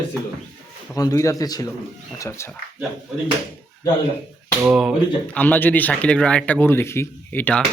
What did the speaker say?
ছিল। তখন দুই দাঁতে ছিল। আচ্ছা আচ্ছা। যা ওদিক যা, যা যা। তো আমরা যদি শাকিল এগ্রোর আরেকটা গরু দেখি, এটা।